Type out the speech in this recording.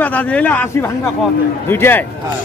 80 ভাঙবা কত? দুইটাই।